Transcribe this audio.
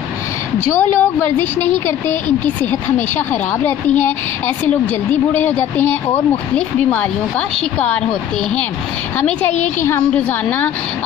जो लोग वर्जिश नहीं करते इनकी सेहत हमेशा ख़राब रहती है। ऐसे लोग जल्दी बूढ़े हो जाते हैं और मुख्तलिफ़ बीमारियों का शिकार होते हैं। हमें चाहिए कि हम रोज़ाना।